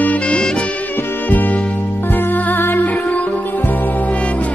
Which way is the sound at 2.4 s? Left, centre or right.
Left.